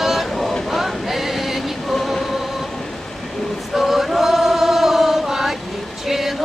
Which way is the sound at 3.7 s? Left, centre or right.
Centre.